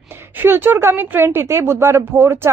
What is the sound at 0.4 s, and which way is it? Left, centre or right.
A woman's voice, right.